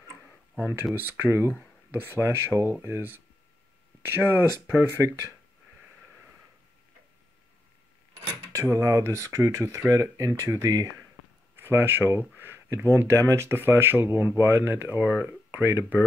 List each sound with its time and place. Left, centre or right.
0.9 s speech: right
8.6 s speech: right
11.6 s speech: right
12.7 s speech: right
13.5 s speech: right